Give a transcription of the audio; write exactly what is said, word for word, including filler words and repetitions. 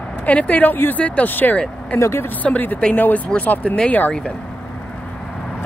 And if they don't use it, they'll share it. And they'll give it to somebody that they know is worse off than they are even.